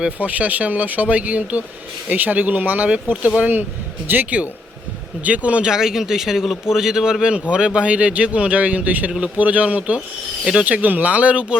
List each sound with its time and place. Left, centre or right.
0.2 s a man's voice: right
5.6 s a man's voice: centre
10.4 s a man's voice: centre
10.7 s a man's voice: right